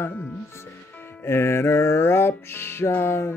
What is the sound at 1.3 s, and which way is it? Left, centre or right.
Music, left.